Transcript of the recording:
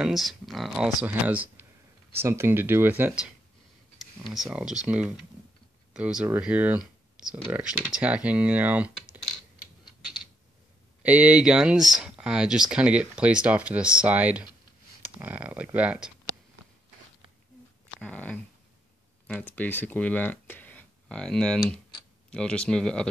Guns also has something to do with it. So I'll just move those over here so they're actually attacking now. AA guns just kind of get placed off to the side like that. That's basically that. And then you'll just move the other